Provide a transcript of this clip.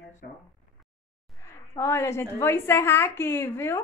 Olha, gente, vou encerrar aqui, viu?